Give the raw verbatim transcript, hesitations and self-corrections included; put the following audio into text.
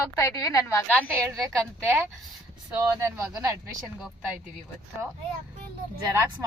ಹೋಗ್ತಾ ಇದೀವಿ. ನನ್ನ ಮಗ ಅಂತ ಹೇಳ್ಬೇಕಂತೆ. ಸೊ ನನ್ನ ಮಗನ ಅಡ್ಮಿಷನ್ಗೆ ಹೋಗ್ತಾ ಇದೀವಿ ಇವತ್ತು. ಜೆರಾಕ್ಸ್.